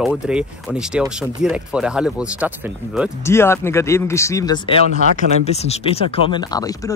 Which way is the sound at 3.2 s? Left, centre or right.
Centre.